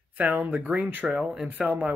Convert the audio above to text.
Found the green trail and found my